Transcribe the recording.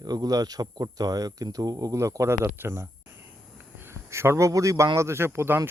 ওগুলো সব করতে হয়, কিন্তু ওগুলো করা যাচ্ছে না। সর্বোপরি বাংলাদেশের প্রধান।